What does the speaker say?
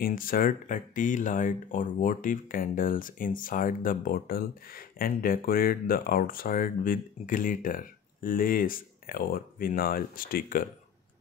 Insert a tea light or votive candles inside the bottle and decorate the outside with glitter, lace or vinyl sticker.